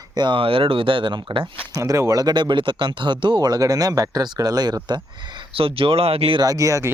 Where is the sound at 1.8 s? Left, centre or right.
Right.